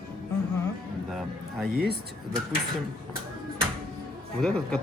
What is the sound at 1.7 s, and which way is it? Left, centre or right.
Speech, right.